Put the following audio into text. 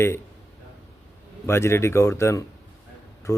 Bajireddy Govardhan.